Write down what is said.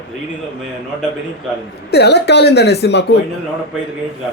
Reading 170 యూనిట్లు కాలింది. ఎలా కాలింది అనేసి మాకు. పోయిన నెల 135 యూనిట్లు.